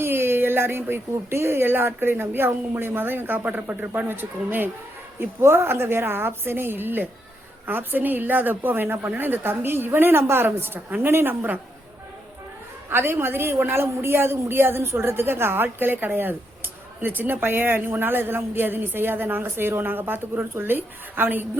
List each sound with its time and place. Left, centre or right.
0.0 s speech: right
5.2 s speech: right
12.9 s speech: right